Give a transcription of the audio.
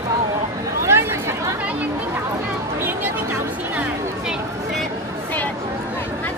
我咧，我想影啲狗，影咗啲狗先啊！食食食。